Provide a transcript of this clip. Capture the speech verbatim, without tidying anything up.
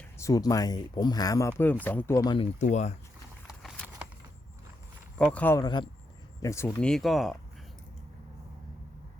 สูตรใหม่ผมหามาเพิ่ม สอง ตัวมา หนึ่ง ตัว ก็เข้านะครับ อย่างสูตรนี้ก็